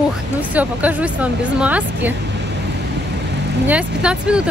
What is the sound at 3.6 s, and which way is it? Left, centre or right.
Speech, centre.